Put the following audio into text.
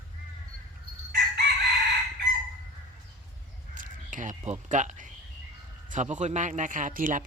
ครับผมก็ ขอบพระคุณมากนะครับที่รับ